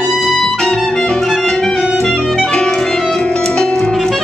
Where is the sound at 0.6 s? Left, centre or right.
Centre.